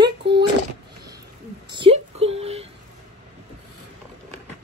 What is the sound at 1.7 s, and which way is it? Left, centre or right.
Speech, centre.